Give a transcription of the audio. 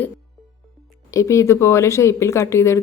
ഇപ്പോൾ ഇതുപോലെ ഷേപ്പിൽ കട്ട്.